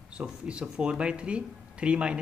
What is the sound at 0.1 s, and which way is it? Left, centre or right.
Speech, centre.